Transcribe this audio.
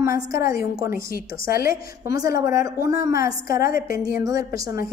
Máscara de un conejito, ¿sale? Vamos a elaborar una máscara dependiendo del personaje.